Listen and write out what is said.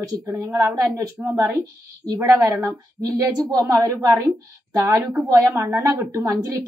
അന്വേഷിക്കണം. ഞങ്ങൾ അവിടെ അന്വേഷിക്കുമ്പോൾ പറയും ഇവിടെ വരണം. വില്ലേജ് പോകുമ്പോൾ അവർ പറയും താലൂക്ക് പോയാൽ മണ്ണെണ്ണ കിട്ടും, 5 ലിറ്റർ.